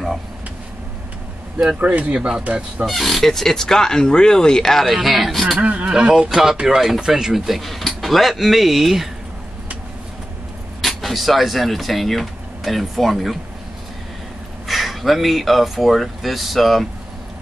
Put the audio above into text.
Know. They're crazy about that stuff. It's gotten really out of hand. The whole copyright infringement thing. Let me, besides entertain you and inform you, let me forward this.